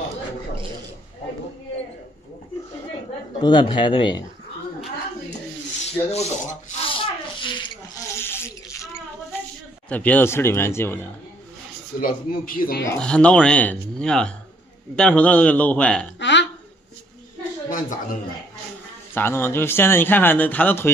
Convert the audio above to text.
都在排队。接着我走啊。在别的村里面救的。这老什么皮怎么样？还挠人，你看，戴手套都给搂坏。啊？那你咋弄啊？咋弄？就现在你看看那他的腿。